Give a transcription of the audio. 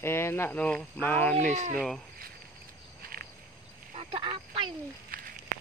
Enak no, manis no. Ada apa ini?